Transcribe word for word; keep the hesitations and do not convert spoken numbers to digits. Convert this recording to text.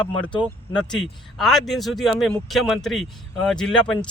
મળતો નથી. આજ દિન સુધી અમે મુખ્યમંત્રી, અ, જિલ્લા પંચાયત.